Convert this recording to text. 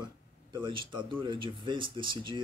pela ditadura de vez decidir.